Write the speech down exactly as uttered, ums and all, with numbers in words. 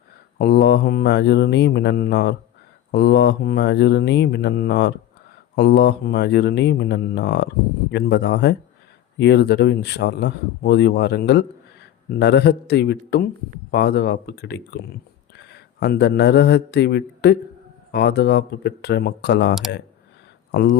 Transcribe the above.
அல்லாஹும்ம அஜிர்னி மினன்னார், அல்லாஹும்ம அஜிர்னி மினன்னார், அல்லாஹும்ம அஜிர்னி மினன்னார் என்பதாக ஏழு தடவை இன்ஷா அல்லாஹ் ஓதி வாருங்கள். நரகத்தை விட்டும் பாதுகாப்பு கிடைக்கும். அந்த நரகத்தை விட்டு பாதுகாப்பு பெற்ற மக்களாக அல்லாஹ்.